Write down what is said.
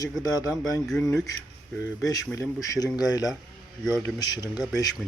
Gıdadan ben günlük 5 milim bu şırıngayla, gördüğümüz şırınga 5 milim.